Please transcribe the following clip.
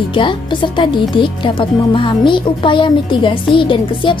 3. Peserta didik dapat memahami upaya mitigasi dan kesiapsiagaan.